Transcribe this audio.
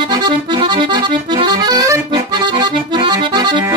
(no speech)